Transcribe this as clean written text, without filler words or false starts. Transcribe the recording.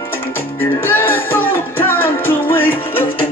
There's no time to waste. Let's get